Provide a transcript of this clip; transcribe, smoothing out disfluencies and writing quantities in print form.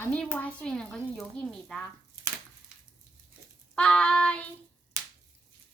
아미보 할 수 있는 건 여기입니다. Bye!